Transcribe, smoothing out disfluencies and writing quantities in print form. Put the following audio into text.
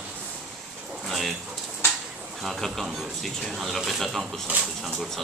Նաև քաղաքական գործիչ է, Հանրապետական կուսակցության։